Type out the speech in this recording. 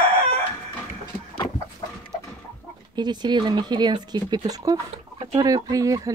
Переселила мехеленских петушков, которые приехали.